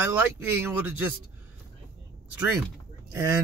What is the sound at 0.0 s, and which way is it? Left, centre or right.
Speech, centre.